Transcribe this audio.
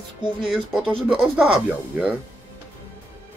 Głównie jest po to, żeby ozdabiał, nie?